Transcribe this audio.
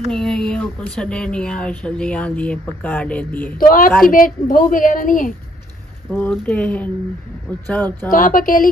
नहीं है, ये को सड़े नहीं आए, सदी आंदी है, पका दे दिए। तो आपकी बहू वगैरह नहीं है? वो हैं। तो आप अकेली?